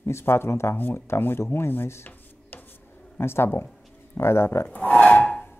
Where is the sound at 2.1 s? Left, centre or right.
Left.